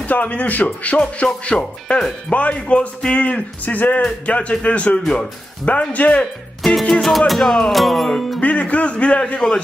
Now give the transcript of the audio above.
Tahminim şu. Şok şok şok. Evet, Bay Gostil size gerçekleri söylüyor. Bence ikiz olacak. Biri kız, biri erkek olacak.